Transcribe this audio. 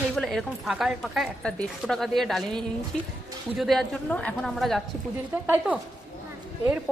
এই বলে এরকম ফাঁকায় ফাঁকায় একটা 150 টাকা দিয়ে ডালি নিয়ে নিয়েছি পুজো দেওয়ার জন্য। এখন আমরা যাচ্ছি পুজো দিতে, তাই তো? এরপর।